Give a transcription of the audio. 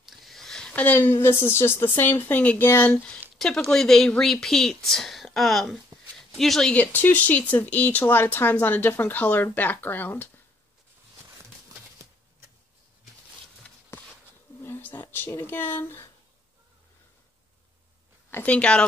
And then this is just the same thing again. Typically they repeat. Usually you get two sheets of each, a lot of times on a different colored background. There's that sheet again. I think out of